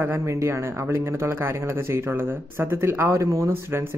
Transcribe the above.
ആകാൻ വേണ്ടിയാണ് അവൾ ഇങ്ങനത്തുള്ള കാര്യങ്ങളൊക്കെ ചെയ്തിട്ടുള്ളത്. സത്യത്തിൽ ആ ഒരു 3 സ്റ്റുഡൻസിനെ